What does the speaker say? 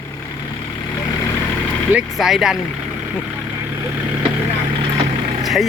เล็กสายดัน ใช้